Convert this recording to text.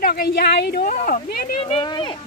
ดอกใหญ่ๆดู นี่นี่นี่นี่